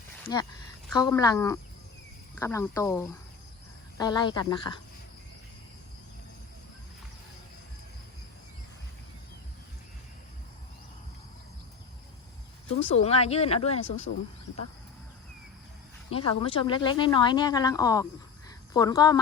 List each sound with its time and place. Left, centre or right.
0.9 s a woman's voice: centre
12.7 s a woman's voice: centre
16.0 s a woman's voice: centre